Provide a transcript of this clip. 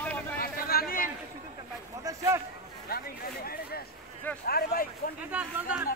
আরে ভাই।